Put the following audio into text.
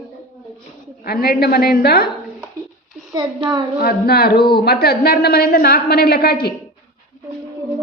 12ನೇ ಮನೆಯಿಂದ? 16. 16. ಮತ್ತೆ 16ನೇ ಮನೆಯಿಂದ ನಾಲ್ಕು ಮನೆಗೆ ಲೆಕ್ಕ ಹಾಕಿ.